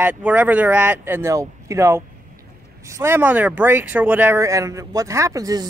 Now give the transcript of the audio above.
At wherever they're at, and they'll, you know, slam on their brakes or whatever, and what happens is